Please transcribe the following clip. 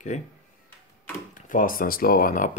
Okay, fast and slow and up.